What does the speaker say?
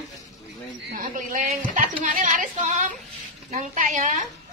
Nah, keliling. Kita dungane laris, Kom. Nang tak ya.